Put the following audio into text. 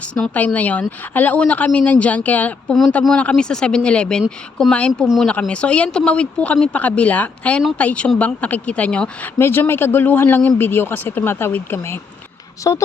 Nung time na yon, alauna kami nandyan, kaya pumunta muna kami sa 7-Eleven, kumain po muna kami. So ayan, tumawid po kami pakabila. Ayan nung Taichung Bank, nakikita nyo. Medyo may kaguluhan lang yung video kasi tumatawid kami. So